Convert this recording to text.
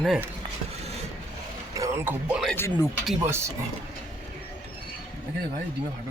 হ্যাঁ, এখন খুব বানাইছি, ঢুকতেই পারছি। দেখে ভাই, ডিমে ফাটল।